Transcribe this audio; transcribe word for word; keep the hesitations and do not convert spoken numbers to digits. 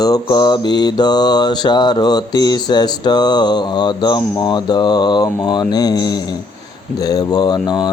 লোকবিদ সারথি শ্রেষ্ঠ অধম দমনে দেব।